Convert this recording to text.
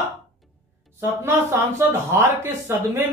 सतना सांसद हार के सदमे।